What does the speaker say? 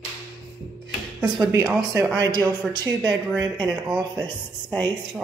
This would be also ideal for 2-bedroom and an office space for